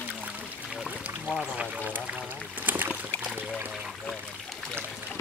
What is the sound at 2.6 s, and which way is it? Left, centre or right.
Boat, right.